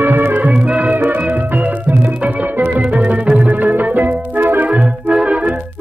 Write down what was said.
(no speech)